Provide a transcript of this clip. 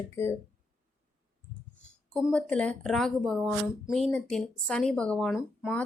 இருக்கு. கும்பத்தில் ராகு பகவானும் மீனத்தில் சனி பகவானும் மாத.